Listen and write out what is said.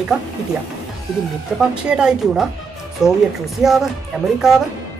එකක් හිටියා. ඉතින් මිත්‍ර පක්ෂයට අයිති වුණා සෝවියට් රුසියාව, ඇමරිකාව.